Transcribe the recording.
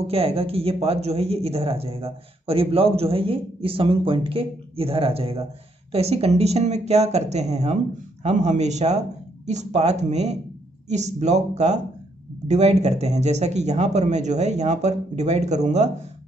क्या आएगा कि ये पाथ जो है ये इधर आ जाएगा और ये ब्लॉक जो है ये इस समिंग पॉइंट के इधर आ जाएगा। तो ऐसी कंडीशन में क्या करते हैं हम हमेशा इस पाथ में इस ब्लॉक का डिवाइड करते हैं। जैसा कि यहाँ पर मैं जो है यहाँ पर डिवाइड करूँगा।